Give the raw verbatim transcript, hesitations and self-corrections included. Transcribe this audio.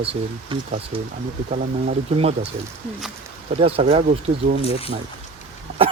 असेल, पीक असेल आणि पिकाला मिळणारी किंमत असेल, तर या सगळ्या गोष्टी जुळून येत नाहीत.